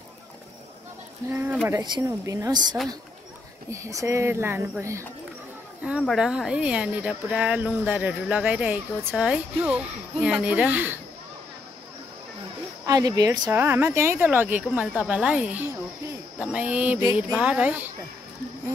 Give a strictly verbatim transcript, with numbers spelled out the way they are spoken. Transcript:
यहाँबाट एकछिन उभिनुहोस् छ, यसै लानु पर्यो यहाँबाट है। यहाँनिर पुरा लुङदारहरू लगाइरहेको छ है। यहाँनिर अहिले भिड छ आमा, त्यहीँ त लगेको मैले तपाईँलाई। एकदमै भिडभाड है।